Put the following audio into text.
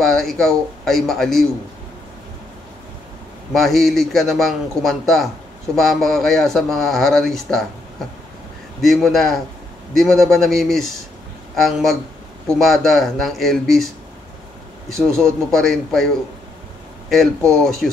Para ikaw ay maaliw. Mahilig ka namang kumanta. Sumama ka kaya sa mga haranista? Di mo na ba namimiss ang magpumada ng Elvis? Isusuot mo pa rin pa yung Elpo shoes.